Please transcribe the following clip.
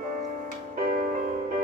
(no speech)